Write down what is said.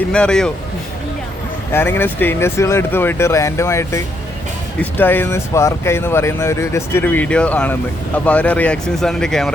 പിന്നെ അറിയോ, ഞാനിങ്ങനെ സ്റ്റെയിൻലെസ്സുകൾ എടുത്ത് പോയിട്ട് റാൻഡമായിട്ട് ഇഷ്ടമായി എന്ന് സ്പാർക്കായി എന്ന് പറയുന്ന ഒരു ജസ്റ്റ് ഒരു വീഡിയോ ആണെന്ന്. അപ്പോൾ അവരെ റിയാക്ഷൻസ് ആണ് എന്റെ ക്യാമറ.